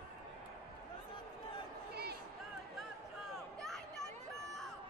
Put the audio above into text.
Dai, Nacho!